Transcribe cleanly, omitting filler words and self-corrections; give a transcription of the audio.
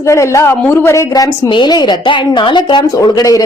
ಗಳೆಲ್ಲ 3.5 ಗ್ರಾಮ್ಸ್ ಮೇಲೆ ಇರುತ್ತೆ ಅಂಡ್ 4 ಗ್ರಾಮ್ಸ್ ಒಳಗಡೆ ಇರುತ್ತೆ.